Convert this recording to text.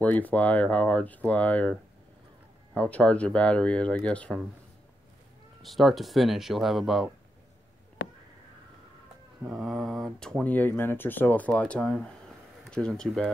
Where you fly or how hard you fly or how charged your battery is. I guess from start to finish you'll have about 28 minutes or so of fly time, which isn't too bad.